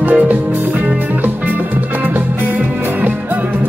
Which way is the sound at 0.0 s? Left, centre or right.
Right.